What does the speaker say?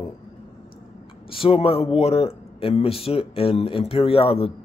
Silver Mountain Water and Imperial, the